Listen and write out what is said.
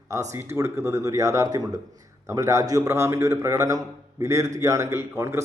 ആ സീറ്റ് കൊടുക്കുന്നത് എന്നൊരു യാഥാർത്ഥ്യമുണ്ട്. നമ്മൾ രാജു എബ്രഹാമിന്റെ ഒരു പ്രകടനം വിലയിരുത്തുകയാണെങ്കിൽ കോൺഗ്രസ്